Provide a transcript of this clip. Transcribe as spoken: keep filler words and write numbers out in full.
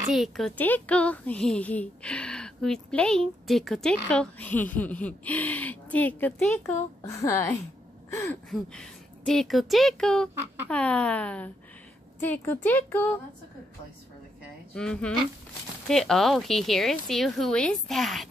Tickle, tickle. Who's playing? Tickle, tickle. Tickle, tickle. Hi. Tickle, tickle. Ah. Tickle, tickle. Well, that's a good place for the cage. Mm-hmm. Oh, he hears you. Who is that?